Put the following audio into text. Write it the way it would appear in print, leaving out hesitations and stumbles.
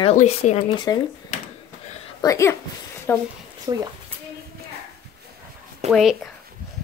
Barely see anything. But yeah, so here we go. Wait.